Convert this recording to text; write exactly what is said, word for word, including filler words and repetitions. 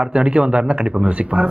அடுத்து நடிக்க வந்தாருன்னா கண்டிப்பாக மியூசிக் பண்ணுவேன்.